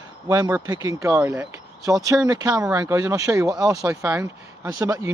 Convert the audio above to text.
when we're picking garlic. So I'll turn the camera around, guys, and I'll show you what else I found and something.